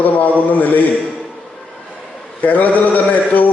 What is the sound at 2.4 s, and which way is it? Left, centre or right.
Speech, left.